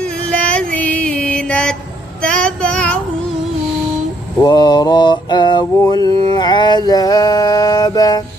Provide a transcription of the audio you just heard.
الذين اتبعوا. ورأوا العذاب.